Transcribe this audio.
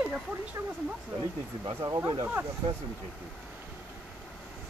Da vorne liegt irgendwas im Wasser. Da liegt nichts im Wasser, Robin, da fährst du nicht richtig.